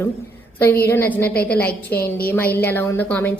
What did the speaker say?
So ఈ video నచ్చినట్టయితే like చేయండి. మా ఇల్లు ఎలా ఉందో కామెంట్.